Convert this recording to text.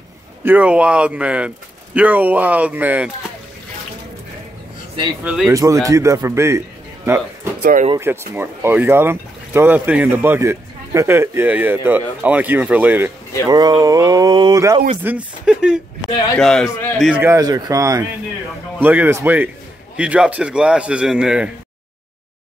You're a wild man. You're a wild man. Safe release. We're supposed to keep that for bait. No, sorry, we'll catch some more. Oh, you got him? Throw that thing in the bucket. Yeah, throw it. I want to keep him for later. Yeah. Bro, that was insane. Yeah, guys, these guys are crying. Look at this. Wait, he dropped his glasses in there.